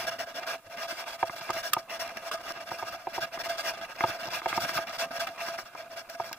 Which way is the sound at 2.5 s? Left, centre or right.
Left.